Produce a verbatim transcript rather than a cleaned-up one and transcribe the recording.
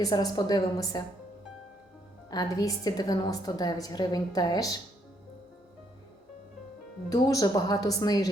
Зараз подивимося. А двісті дев'яносто дев'ять гривень теж. Дуже багато знижок.